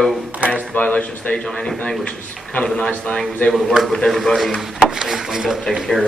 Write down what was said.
Past the violation stage on anything, which is kind of a nice thing. We was able to work with everybody and get things cleaned up, taken care of.